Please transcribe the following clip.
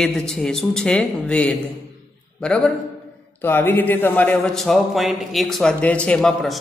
છે. શું છે? વેધ. બરાબર. તો આવી રીતે તમારે હવે 6.1 સ્વાધ્યાય છે, એમાં પ્રશ્ન.